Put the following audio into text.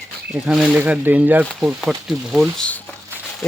এখানে লেখা danger 440 volts.